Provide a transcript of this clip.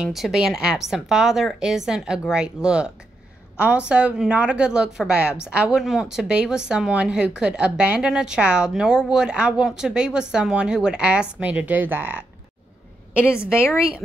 To be an absent father isn't a great look. Also, not a good look for Babz. I wouldn't want to be with someone who could abandon a child, nor would I want to be with someone who would ask me to do that. It is very